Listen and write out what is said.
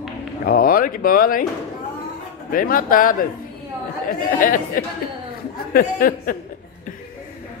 Olha que bola, hein? Bem matada.